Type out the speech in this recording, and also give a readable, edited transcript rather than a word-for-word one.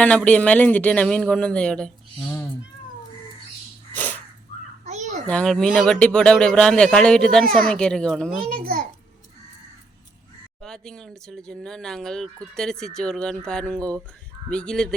நான் அப்படியே மெலிஞ்சிட்டு நான் மீன் கொண்டு வந்தையோட. நாங்கள் மீனை வெட்டி போட அப்படியே பிராந்திய கழுவிட்டு தான் சமைக்க இருக்கணும். பார்த்தீங்கன்னு சொல்லி சொன்னால் நாங்கள் குத்தரிசி சோறு தான் பாருங்கோ. வெயில்.